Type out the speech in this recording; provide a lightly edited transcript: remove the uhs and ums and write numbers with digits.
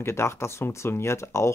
Gedacht, das funktioniert auch.